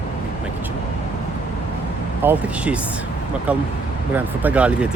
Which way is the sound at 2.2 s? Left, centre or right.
Centre.